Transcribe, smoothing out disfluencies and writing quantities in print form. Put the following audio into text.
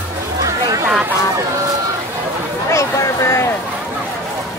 泪哒哒的，泪啵啵。